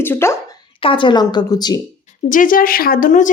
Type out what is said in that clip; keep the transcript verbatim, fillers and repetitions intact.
কিছুটা কাঁচা লঙ্কা কুচি। যে যার স্বাদ অনুযায়ী।